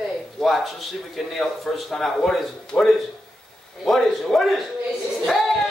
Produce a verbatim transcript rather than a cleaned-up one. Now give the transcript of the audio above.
Watch, let's see if we can nail it first time out. What is it? What is it? What is it? What is it? Hey!